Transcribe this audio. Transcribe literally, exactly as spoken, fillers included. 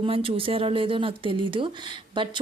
మంది చూసారో లేదో నాకు తెలీదు, బట్.